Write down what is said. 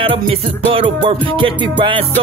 Out of Mrs. Butterworth. Catch me riding.